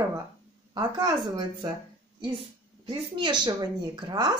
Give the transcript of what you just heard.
Оказывается, при смешивании красок.